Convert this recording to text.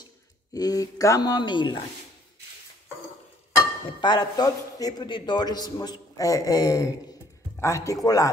E camomila. É para todo tipo de dores articuladas.